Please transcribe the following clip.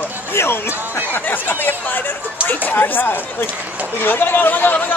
There's gonna be a fight under the bleachers. I know. Like, I got him, I got him, I got him.